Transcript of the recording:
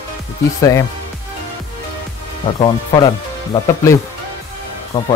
vị trí CM. Và còn Foden là W. Còn.